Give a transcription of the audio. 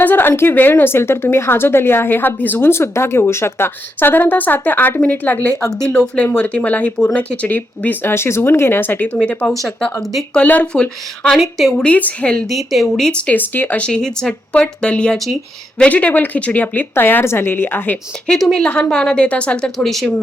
जर आणखी वेळ नसेल तर तुम्ही हा जो दलिया आहे हा भिजवून सुद्धा घेऊ शकता. साधारणतः 7 ते 8 मिनिट लागले अगदी लो फ्लेमवरती मला ही पूर्ण खिचडी शिजवून घेण्यासाठी. तुम्ही ते पाहू शकता, अगदी कलरफुल आणि तेवढीच हेल्दी, तेवढीच टेस्टी अशी ही झटपट दलियाची व्हेजिटेबल खिचडी आपली तयार झालेली आहे. हे तुम्ही लहान बाळांना देत असाल तर थोडीशी.